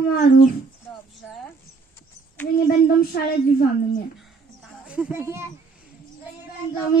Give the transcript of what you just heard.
Komarów. Dobrze. Że nie będą szaleć w wannie. Że nie będą.